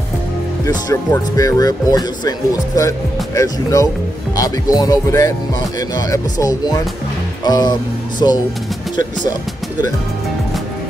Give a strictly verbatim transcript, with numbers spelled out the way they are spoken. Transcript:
This is your pork spare rib or your Saint Louis cut. As you know, I'll be going over that in, my, in uh, episode one. Um, so check this out. Look at that.